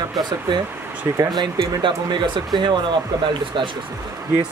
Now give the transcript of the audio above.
आप कर सकते हैं। ठीक है। ऑनलाइन पेमेंट आप हमें कर सकते हैं और हम आपका माल डिस्पैच कर सकते हैं। ये।